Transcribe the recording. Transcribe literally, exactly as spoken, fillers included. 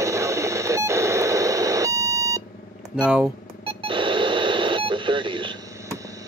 No. thirties.